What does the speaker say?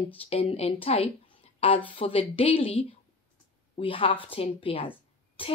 and type, as for the daily, we have 10 pairs.